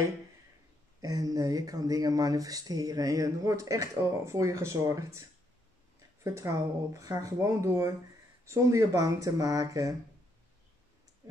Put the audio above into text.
En je kan dingen manifesteren. En er wordt echt voor je gezorgd. Vertrouw op. Ga gewoon door zonder je bang te maken.